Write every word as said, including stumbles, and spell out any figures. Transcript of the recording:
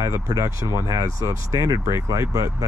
The production one has a standard brake light, but